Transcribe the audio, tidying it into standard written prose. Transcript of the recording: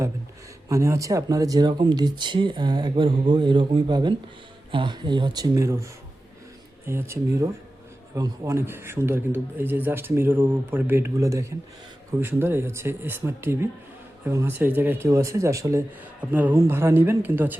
পাবেন। মানে হচ্ছে আপনারা যেরকম দিচ্ছি একবার হুবহু এরকমই পাবেন। এই হচ্ছে মিরর, এই হচ্ছে মিরর এবং অনেক সুন্দর কিন্তু। এই যে জাস্ট মিররের উপরে বেডগুলো দেখেন, খুবই সুন্দর। এই হচ্ছে স্মার্ট টিভি এবং হচ্ছে এই জায়গায় কেউ আছে যে আসলে আপনারা রুম ভাড়া নেবেন কিন্তু হচ্ছে।